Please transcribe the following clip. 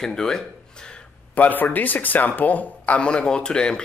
Can do it. But for this example, I'm going to go to the